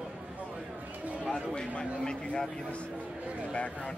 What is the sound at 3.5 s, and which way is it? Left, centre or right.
Speech, left.